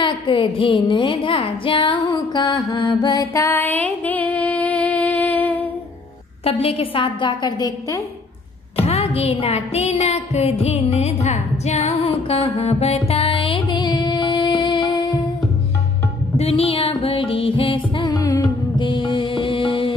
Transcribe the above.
धिन धा जाऊं कहाँ बताए दिल। तबले के साथ गाकर देखते हैं। धागे नाते नक धिन धा जाऊं कहाँ बताए दिल, दुनिया बड़ी है संग दिल।